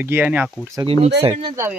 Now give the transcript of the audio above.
आणि आकूर सगळे मिक्स आहेत. जाऊया.